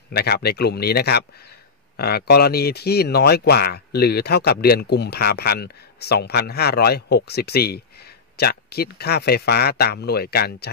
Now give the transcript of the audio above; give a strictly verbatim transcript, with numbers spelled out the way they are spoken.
นะครับในกลุ่มนี้นะครับ กรณีที่น้อยกว่าหรือเท่ากับเดือนกุมภาพันธ์ สองพันห้าร้อยหกสิบสี่ จะคิดค่าไฟฟ้าตามหน่วยการใช้